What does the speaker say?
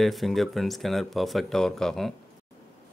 Finger print scanner பர்ஃபெக்டாக work ஆகும்.